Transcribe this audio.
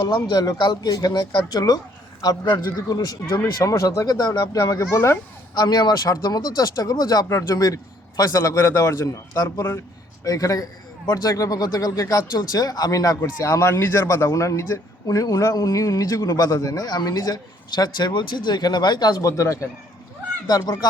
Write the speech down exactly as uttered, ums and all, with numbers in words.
বললাম যে হলো কালকে এখানে কাজ চলুক, আপনার যদি কোনো জমির সমস্যা থাকে তাহলে আপনি আমাকে বলেন, আমি আমার স্বার্থ মতো চেষ্টা করবো যে আপনার জমির ফয়সালা করে দেওয়ার জন্য। তারপরে এখানে পর্যায়ক্রমে গতকালকে কাজ চলছে, আমি না করছি, আমার নিজের বাধা, উনার নিজে উনি উনা উনি নিজে কোনো বাধা দেয় নাই, আমি নিজে স্বেচ্ছায় বলছি যে এখানে ভাই কাজ বন্ধ রাখেন। তারপর।